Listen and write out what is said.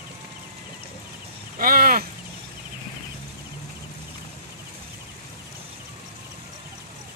Ah!